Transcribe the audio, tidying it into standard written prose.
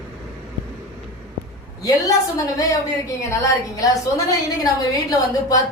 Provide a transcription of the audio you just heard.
எல்லா சொந்தங்களுமே எப்படி இருக்கீங்க? நல்லா இருக்கீங்களா? சொந்தங்களை இன்னைக்கு நம்ம வீட்டுல வந்து